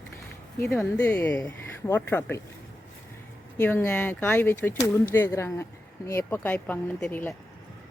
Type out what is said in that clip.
இது வந்து water apple. இவங்க காய் வச்சு வச்சு உளுந்துட்டே இருக்கிறாங்க. நீ எப்போ காய்ப்பாங்கன்னு தெரியல.